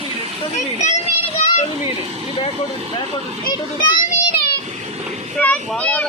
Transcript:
ഇട്ടത് മീന്, ഇട്ടത് മീന്. ഈ ബാക്കോട്ട്, ബാക്കോട്ട്. ഇട്ടത് മീന്. ഇട്ടത് വളരെ.